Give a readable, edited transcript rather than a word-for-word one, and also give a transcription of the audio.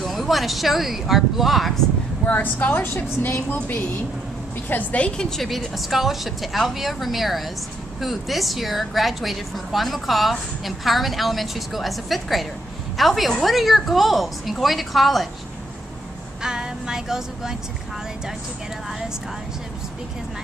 And we want to show you our blocks where our scholarship's name will be, because they contributed a scholarship to Alvia Ramirez, who this year graduated from Quanamacaw Empowerment Elementary School as a fifth grader. Alvia, what are your goals in going to college? My goals of going to college are to get a lot of scholarships because my